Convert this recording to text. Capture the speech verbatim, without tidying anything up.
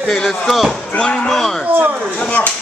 Okay, let's go. twenty more.